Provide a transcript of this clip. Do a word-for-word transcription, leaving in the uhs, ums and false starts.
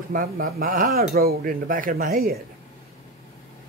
My, my, my eyes rolled in the back of my head.